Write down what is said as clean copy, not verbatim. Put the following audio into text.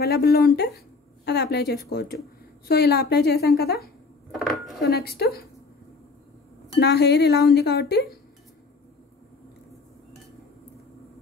అవైలబుల్లో ఉంటే అది అప్లై చేసుకోవచ్చు. సో ఇలా అప్లై చేసాం కదా. సో నెక్స్ట్ నా హెయిర్ ఇలా ఉంది కాబట్టి.